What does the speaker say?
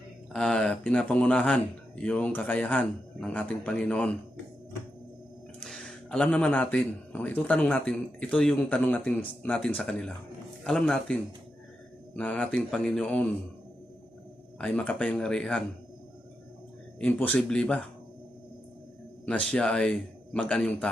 Pinapangunahan yung kakayahan ng ating Panginoon. Alam naman natin, no? Ito yung tanong natin sa kanila. Alam natin na ang ating Panginoon ay makapangyarihan. Imposible ba na siya ay mag-anyong tao?